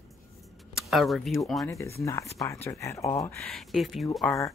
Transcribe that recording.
a review on it. It's not sponsored at all. If you are